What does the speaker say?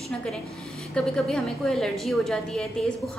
ना करें। कभी कभी हमें कोई एलर्जी हो जाती है, तेज़ बुखार।